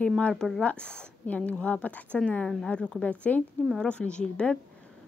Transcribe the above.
خمار بالراس يعني وهابط حتى مع الركبتين، معروف الجلباب.